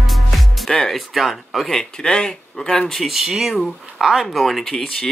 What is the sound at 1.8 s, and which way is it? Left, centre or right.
Speech, centre.